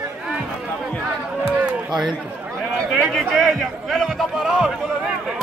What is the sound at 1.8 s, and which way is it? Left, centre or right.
Speech, centre.